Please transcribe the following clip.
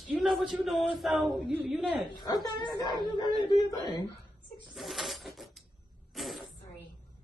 You know what you doing, so you next. Okay, I got you. Go ahead and do your thing. 3.